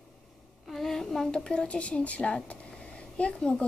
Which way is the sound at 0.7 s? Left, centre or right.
Centre.